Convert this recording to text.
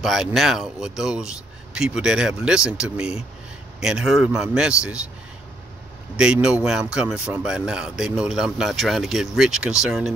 By now, or those people that have listened to me and heard my message, they know where I'm coming from by now. They know that I'm not trying to get rich concerning